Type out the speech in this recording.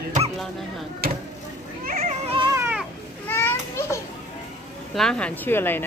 ร้านอาหารเขา ร้านอาหารชื่ออะไรนะ?